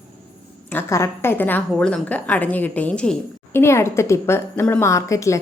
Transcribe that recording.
ആ കറക്റ്റായി തന്നെ ആ ഹോൾ നമുക്ക് അടഞ്ഞു കിട്ടുകയും ചെയ്യും. ഇനി അടുത്ത ടിപ്പ്, നമ്മൾ മാർക്കറ്റിലൊക്കെ